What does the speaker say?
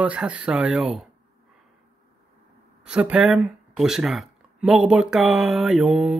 샀어요. 스팸 도시락 먹어볼까요?